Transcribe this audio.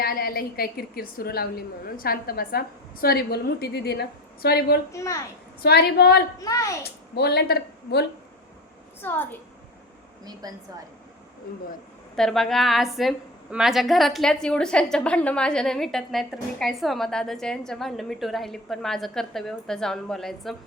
आल्या आल्या ही काय किरकिर सुरू लावली म्हणून. शांत बसा. सॉरी बोल मोठी दिदी ना, सॉरी बोल. नाही. सॉरी बोल. नाही. बोल नाही तर बोल. सॉरी. मी पण सॉरी. बर, तर बघा, असे माझ्या घरातल्याच एवढ्यांच्या भांडणं माझ्याने मिटत नाही, तर मी काय सोमा दादाच्या यांच्या भांडणं मिटू राहिली. पण माझं कर्तव्य होतं जाऊन बोलायचं.